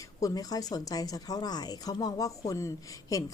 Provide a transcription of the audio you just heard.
คุณไม่ค่อยสนใจสักเท่าไหร่ เขามองว่าคุณเห็น